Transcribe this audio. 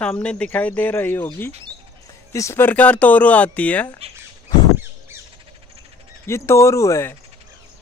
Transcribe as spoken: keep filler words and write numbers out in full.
सामने दिखाई दे रही होगी। इस प्रकार तोरू आती है, ये तोरू है।